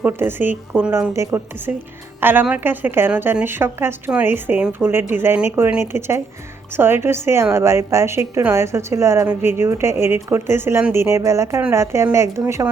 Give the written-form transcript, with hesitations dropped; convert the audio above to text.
করতেছি, কোন রং দিয়ে করতেছি। আর আমার কাছে কেন জানি সব কাস্টমারই সেম ফুলের ডিজাইনই করে নিতে চাই। Sorry to say, আমার বাড়ির পাশে একটু নয়েজ হচ্ছিলো আর আমি ভিডিওটা এডিট করতেছিলাম দিনের বেলা, কারণ রাতে আমি একদমই সময়।